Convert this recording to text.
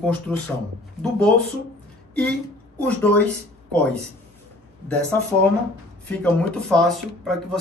Construção do bolso e os dois cós. Dessa forma, fica muito fácil para que você